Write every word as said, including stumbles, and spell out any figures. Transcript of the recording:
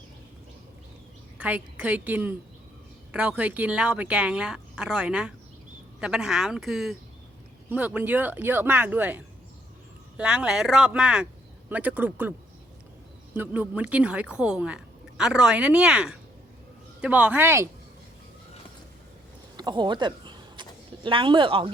ใครเคยกิน เราเคยกินแล้วเอาไปแกงแล้ว อร่อยนะ แต่ปัญหามันคือ เมือกมันเยอะเยอะมากด้วย ล้างหลายรอบมาก มันจะกรุบกรุบ หนุบหนุบเหมือนกินหอยโข่งอะ่ะ อร่อยนะเนี่ย จะบอกให้ โอ้โห แต่ ล้างเมือกออก